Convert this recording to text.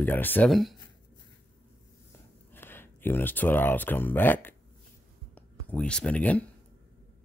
We got a 7, giving us $12 coming back. We spin again.